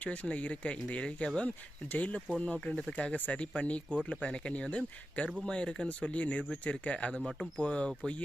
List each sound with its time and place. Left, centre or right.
0.0 s speech: left
1.4 s speech: left